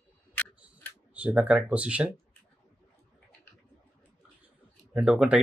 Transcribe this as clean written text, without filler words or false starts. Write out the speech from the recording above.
So இதுதான் correct position. ரெண்டு பக்கம் டைட்.